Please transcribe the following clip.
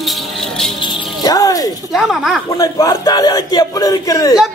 ஏய் மாமா, உன்னை பார்த்தால் எனக்கு எப்படி இருக்கிறது?